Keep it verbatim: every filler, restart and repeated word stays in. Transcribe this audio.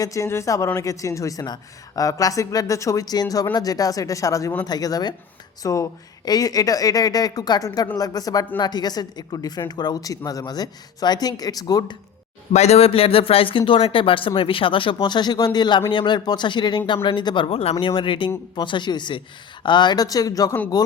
Change হয়েছে, আবার অনেকে চেঞ্জ হয়েছে না। ক্লাসিক প্লেয়ারদের ছবি চেঞ্জ হবে না, যেটা আছে এটা সারা জীবনে থেকে যাবে। সো এই এটা এটা এটা একটু কার্টুন কার্টুন লাগতেছে, বাট না, ঠিক আছে, একটু ডিফারেন্ট করা উচিত মাঝে মাঝে। So I think it's good. By the way, প্লেয়ারদের প্রাইস কিন্তু অনেকটাই বাড়ছে। মেবি সাতাশশো পঁচাশি কয়েন দিয়ে লামিন ইয়ামালের পঁচাশি রেটিংটা আমরা নিতে পারবো। লামিন ইয়ামালের রেটিং পঁচাশি হয়েছে। এটা হচ্ছে যখন গোল।